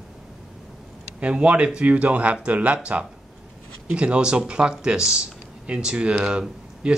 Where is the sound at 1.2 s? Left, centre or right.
Right.